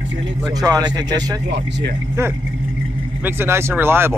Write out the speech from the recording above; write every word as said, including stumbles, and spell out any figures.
In it, so it just, it just Electronic ignition. plugs, yeah. Good. Makes it nice and reliable.